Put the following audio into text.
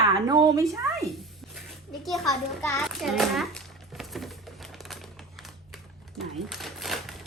No ไม่ใช่ เดี๋ยวกี้ขอดูการ์ดเดี๋ยวนะ ไหน